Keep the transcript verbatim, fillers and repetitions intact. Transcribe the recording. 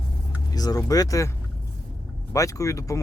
І заробити батькові допомогти.